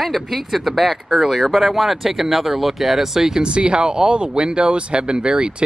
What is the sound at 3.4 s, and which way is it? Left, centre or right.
Speech, right.